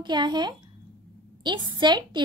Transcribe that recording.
क्या है? A set.